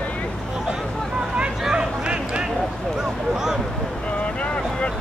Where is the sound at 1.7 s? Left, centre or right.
Right.